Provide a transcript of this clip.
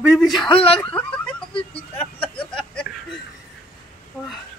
अभी भी जान लग रहा है, अभी भी जान लग रहा है।